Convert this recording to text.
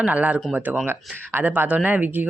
நல்லாயிருக்கும் பார்த்துக்கோங்க. அதை பார்த்தோன்னே விக்கி.